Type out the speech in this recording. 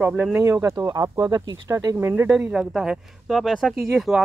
Problem नहीं होगा। तो आपको अगर किक स्टार्ट एक मैंडेटरी लगता है तो आप ऐसा कीजिए, तो।